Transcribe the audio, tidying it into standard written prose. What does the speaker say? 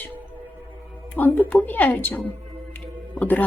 On by powiedział. Od